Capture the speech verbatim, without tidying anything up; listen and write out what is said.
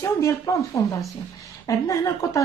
ديال plan fondation. عندنا هنا ال cotation.